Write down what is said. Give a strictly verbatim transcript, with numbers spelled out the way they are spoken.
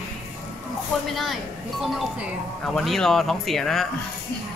โคตรไม่ได้โคตรไม่โอเค อ่ะวันนี้รอท้องเสียนะฮะ